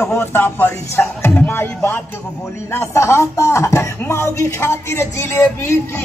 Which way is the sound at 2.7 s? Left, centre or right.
Left.